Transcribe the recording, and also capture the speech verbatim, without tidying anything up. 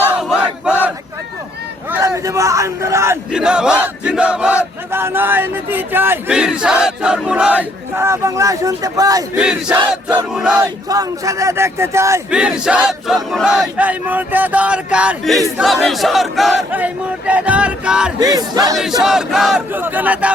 আল্লাহু আকবার। ইসলামী যুব আন্দোলন জিন্দাবাদ, জিন্দাবাদ। নেতা নয়, নীতি চাই। পীর সাহেব চরমোনাই। সারা বাংলায় শুনতে পাই। পীর সাহেব চরমোনাই। সংসদে দেখতে চাই। পীর সাহেব চরমোনাই। এই মুহূর্তে দরকার ইসলামী সরকার। এই মুহূর্তে দরকার ইসলামী সরকার। যোগ্য নেতা।